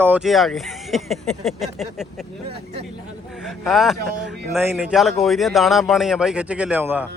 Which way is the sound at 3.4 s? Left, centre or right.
Centre.